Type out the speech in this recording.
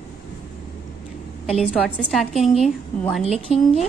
पहले इस डॉट से स्टार्ट करेंगे, 1 लिखेंगे।